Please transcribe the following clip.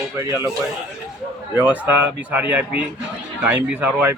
કરી આ લોકોએ, વ્યવસ્થા બી સારી આપી, ટાઈમ બી સારો આપ્યો.